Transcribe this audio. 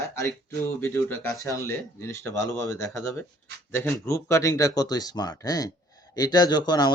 আরেকটু ভিডিওটা কাছে আনলে জিনিসটা ভালোভাবে দেখা যাবে। দেখেন গ্রুপ কাটিংটা কত স্মার্ট। হ্যাঁ, এটা যখন।